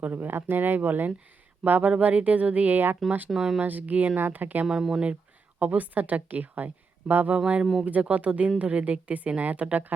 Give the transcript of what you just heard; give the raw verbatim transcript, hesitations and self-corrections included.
করবে? আপনারাই বলেন, বাবার বাড়িতে যদি এই আট মাস নয় মাস গিয়ে না থাকে আমার মনের অবস্থাটা কি হয়? বাবা মায়ের মুখ যে কতদিন ধরে দেখতেছি না, এতটা।